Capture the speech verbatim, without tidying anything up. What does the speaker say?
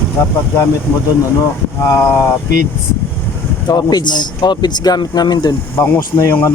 Dapat gamit mo doon ano, ah, feeds. Oh, feeds. Oh, feeds gamit namin dun. Bangus na yung ano.